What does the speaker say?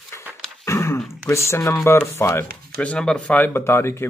Question number 5 बता रही कि।